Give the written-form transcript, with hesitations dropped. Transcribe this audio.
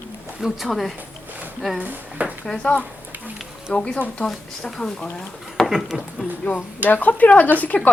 노천에. 네. 그래서 여기서부터 시작하는 거예요. 내가 커피를 한 잔 시킬 거야.